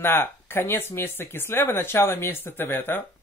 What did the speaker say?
На конец месяца Кислева, начало месяца Тевета.